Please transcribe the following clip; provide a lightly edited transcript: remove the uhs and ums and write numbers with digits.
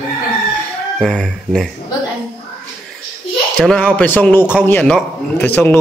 ນີ້ ຈັກໜ້ອຍເຮົາໄປສົ່ງລູກເຂົ້າຮຽນເນາະ ໄປສົ່ງລູ